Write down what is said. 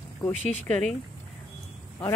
कोशिश करें। और।